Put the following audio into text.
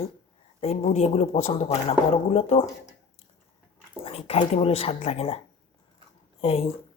এই বুড়ি এগুলো পছন্দ করে না, বড়গুলো তো মানে খাইতে বলে স্বাদ লাগে না। এই।